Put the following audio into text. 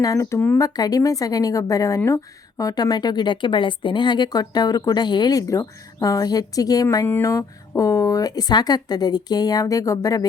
ನಾನು ತುಂಬ ಕಡಿಮೆ ಸಗಣಿ ಗೊಬ್ಬರವನ್ನು ಟೊಮೆಟೊ ಗಿಡಕ್ಕೆ ಬಳಸ್ತೇನೆ. ಹಾಗೆ ಕೊಟ್ಟವರು ಕೂಡ ಹೇಳಿದರು, ಹೆಚ್ಚಿಗೆ ಮಣ್ಣು ಸಾಕಾಗ್ತದೆ, ಅದಕ್ಕೆ ಯಾವುದೇ ಗೊಬ್ಬರ.